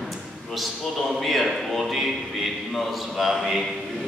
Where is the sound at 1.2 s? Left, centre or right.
Centre.